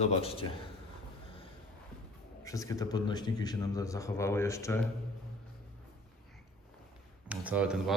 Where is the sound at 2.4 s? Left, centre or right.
Centre.